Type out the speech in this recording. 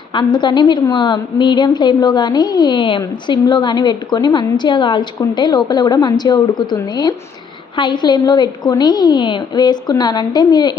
అందుకని మీరు మీడియం ఫ్లేమ్లో కానీ సిమ్లో కానీ పెట్టుకొని మంచిగా కాల్చుకుంటే లోపల కూడా మంచిగా ఉడుకుతుంది. హై ఫ్లేమ్లో పెట్టుకొని వేసుకున్నారంటే మీరు.